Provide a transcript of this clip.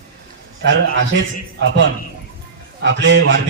तर असेच आपण आपले वाढदिवस.